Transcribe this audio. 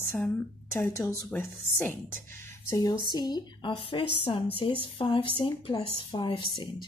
Sum totals with cent. So you'll see our first sum says 5 cent plus 5 cent.